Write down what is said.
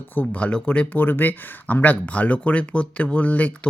খুব ভালো করে পড়বে। আমরা ভালো করে পড়তে বললে।